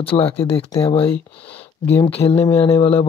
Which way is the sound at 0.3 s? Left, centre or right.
Left.